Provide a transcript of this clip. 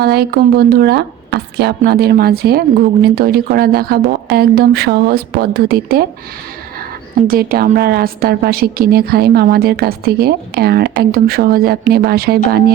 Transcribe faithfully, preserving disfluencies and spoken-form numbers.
আলাইকুম বন্ধুরা, আজকে আপনাদের মাঝে ঘুগনি তৈরি করা দেখাবো একদম সহজ পদ্ধতিতে, যেটা আমরা রাস্তার পাশে কিনে খাই মামাদের কাছ থেকে, আর একদম সহজে আপনি বাসায় বানিয়ে।